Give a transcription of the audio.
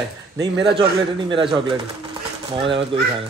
नहीं मेरा चॉकलेट है, नहीं मेरा चॉकलेट है, मोहम्मद अहमद को ही खाना।